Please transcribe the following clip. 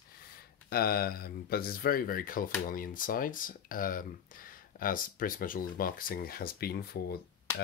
But it's very, very colourful on the inside, as pretty much all the marketing has been for